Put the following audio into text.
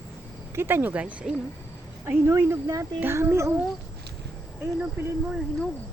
Kita nyo guys, ayun oh. Ay no, hinog natin. Dami, oh. Ayun oh, pilin mo yung hinog.